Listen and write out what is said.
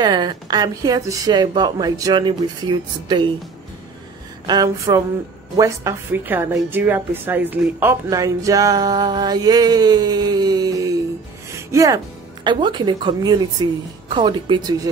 Yeah, I'm here to share about my journey with you today. I'm from West Africa, Nigeria precisely, up Niger, yay! Yeah, I work in a community called Ipetu.